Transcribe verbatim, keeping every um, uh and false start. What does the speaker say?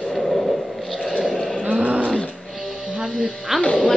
Ugh. I haven't, I'm, when